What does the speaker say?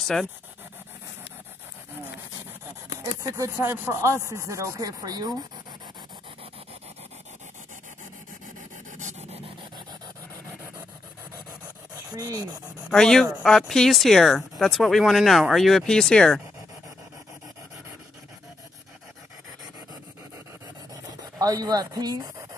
Said. No, it's a good time for us. Is it okay for you? Trees. Are you at peace here? That's what we want to know. Are you at peace here? Are you at peace?